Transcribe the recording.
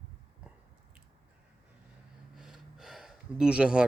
Дуже гарно.